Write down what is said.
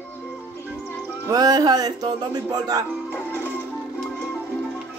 Voy a dejar esto, no me importa.